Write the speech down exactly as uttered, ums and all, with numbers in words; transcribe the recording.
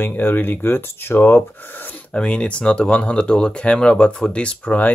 A really good job. I mean, it's not a one hundred dollar camera, but for this price.